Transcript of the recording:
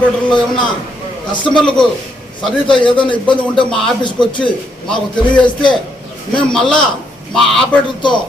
ఆపరేటర్లు ఏమన్నా కస్టమర్లకు సరిత ఏదైనా ఇబ్బంది ఉంటే మా ఆఫీస్కి వచ్చి మాకు తెలియజేస్తే మేము మళ్ళా మా ఆపరేటర్తో.